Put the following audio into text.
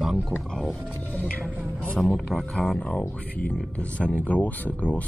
Bangkok auch. Samut Prakan auch viel. Das ist eine große, große.